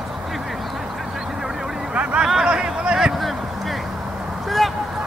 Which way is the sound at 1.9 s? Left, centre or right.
Right.